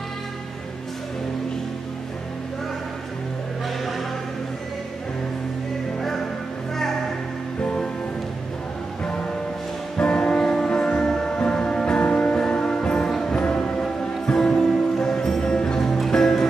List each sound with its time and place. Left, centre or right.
7.6 s music: left
9.9 s music: left; by 15.4 s centre
15.4 s music: centre